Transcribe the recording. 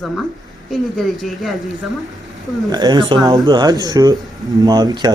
Zaman 50 dereceye geldiği zaman fırınımızın En son kapağını aldığı hal şu mavi kağıt.